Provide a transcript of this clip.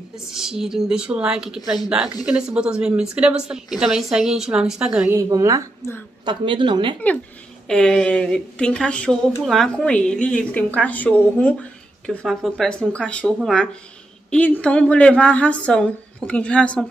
Assistirem, deixa o like aqui pra ajudar, clica nesse botão vermelho, inscreva-se e também segue a gente lá no Instagram. E aí, vamos lá? Não. Tá com medo não, né? Não. É, tem cachorro lá com ele, ele tem um cachorro, que o Flávio falou que parece ter um cachorro lá. E então vou levar a ração, um pouquinho de ração.